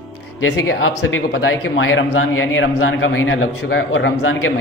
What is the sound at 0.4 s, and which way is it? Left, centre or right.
A man's voice, left.